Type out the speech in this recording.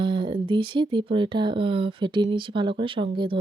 দিয়েছি, দিয়ে পরে এটা ফেটিয়ে নিয়েছি ভালো করে, সঙ্গে।